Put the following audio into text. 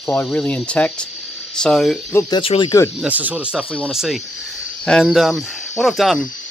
Supply really intact. So look, that's really good. That's the sort of stuff we want to see. And what I've done,